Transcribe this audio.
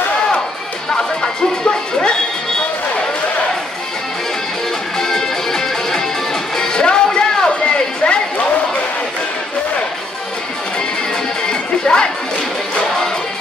大声喊出对决！球要给谁？一起来！